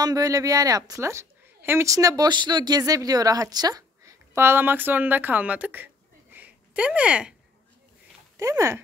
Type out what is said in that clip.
Böyle bir yer yaptılar. Hem içinde boşluğu gezebiliyor rahatça. Bağlamak zorunda kalmadık. Değil mi? Değil mi?